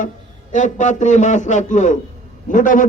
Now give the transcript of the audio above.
এক পাত্রে মাছ রাখলো। মোটামুটি।